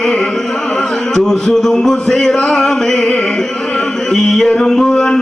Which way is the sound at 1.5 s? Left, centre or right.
Centre.